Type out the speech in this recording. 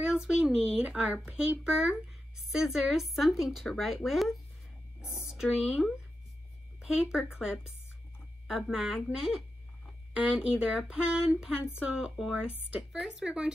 Materials we need are paper, scissors, something to write with, string, paper clips, a magnet, and either a pen, pencil, or stick. First, we're going